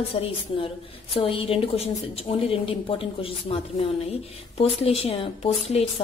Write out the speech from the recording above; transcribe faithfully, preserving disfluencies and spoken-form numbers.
Compulsory ఇస్తున్నారు. So ఈ రెండు క్వశ్చన్స్, ఓన్లీ రెండు ఇంపార్టెంట్ క్వశ్చన్స్ మాత్రమే ఉన్నాయి. పోస్టులేషన్ పోస్టులేట్స్.